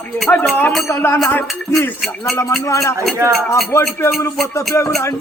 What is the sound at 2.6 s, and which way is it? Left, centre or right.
Speech, left.